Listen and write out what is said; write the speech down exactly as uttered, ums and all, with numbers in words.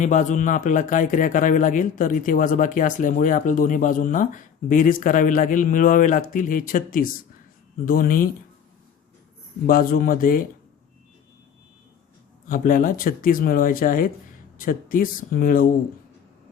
बाजूंना आपल्याला काय क्रिया करावी लागेल? तर इथे वजाबाकी असल्यामुळे आपल्याला दोन्ही बाजूंना बेरीज करावी लागेल, मिळवावे लागतील हे छत्तीस. दोन्ही बाजूमध्ये आपल्याला छत्तीस मिळवायचे आहेत. छत्तीस मिळवू.